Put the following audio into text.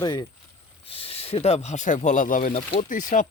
সেটা ভাষায় বলা যাবে না। প্রতি সপ্তাহে।